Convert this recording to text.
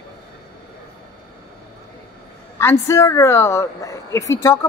And sir, if we talk